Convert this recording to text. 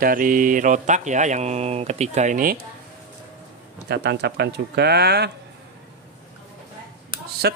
Dari Rotax ya, yang ketiga ini kita tancapkan juga. Set.